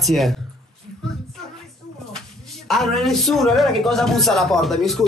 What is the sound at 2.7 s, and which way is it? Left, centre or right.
Speech, centre.